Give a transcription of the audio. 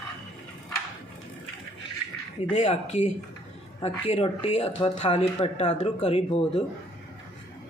ಇದೇ ಅಕ್ಕಿ ರೊಟ್ಟಿ ಅಥವಾ ಥಾಲಿಪಟ್ಟಾದರೂ ಕರಿಬೋದು.